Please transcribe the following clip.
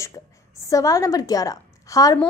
सवाल number 11, hormone.